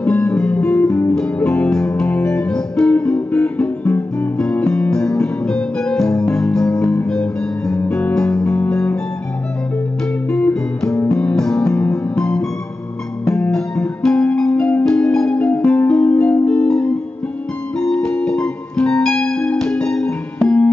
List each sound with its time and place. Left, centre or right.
0.0 s music: centre
1.1 s music: centre
10.3 s music: centre
13.5 s music: centre
14.9 s music: centre